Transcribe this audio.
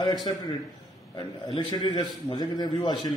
I accepted it and electricity म्हजें कितें view आशिल्ले.